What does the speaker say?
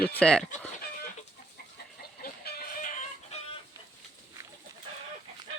Люцерку.